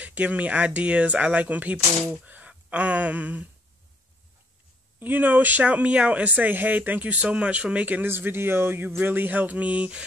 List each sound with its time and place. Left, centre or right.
0.0 s speech: right
5.0 s speech: right
8.0 s speech: right